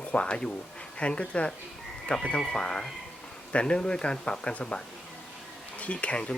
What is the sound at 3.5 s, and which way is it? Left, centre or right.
Speech, left.